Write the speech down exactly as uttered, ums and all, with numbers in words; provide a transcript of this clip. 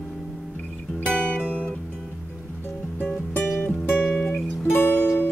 (no speech)